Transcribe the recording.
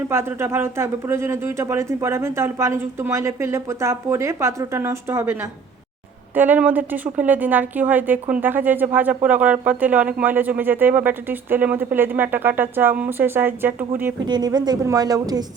পাত্রটা ভালো থাকবে। প্রয়োজনে দুইটা পলিথিন পরাবেন, তাহলে পানিযুক্ত ময়লা ফেললে তা পরে পাত্রটা নষ্ট হবে না। তেলের মধ্যে টিস্যু ফেলে দিন, আর কি হয় দেখুন। দেখা যায় যে ভাজা পোড়া করার পর তেলে অনেক ময়লা জমে যায়, তাই এইভাবে একটা টিস্যু তেলের মধ্যে ফেলে দিবেন, একটা কাঁটা চামচের সাহায্যে একটু ঘুরিয়ে ফিরিয়ে নেবেন, দেখবেন ময়লা উঠে এসেছে।